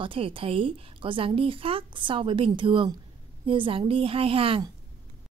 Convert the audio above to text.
Có thể thấy có dáng đi khác so với bình thường, như dáng đi hai hàng.